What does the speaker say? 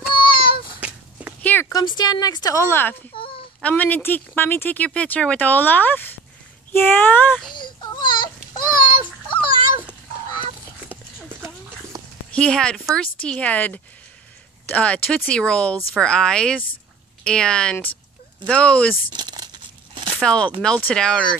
Here, come stand next to Olaf. I'm gonna take, Mommy take your picture with Olaf. Yeah? First he had Tootsie Rolls for eyes, and those fell, melted out or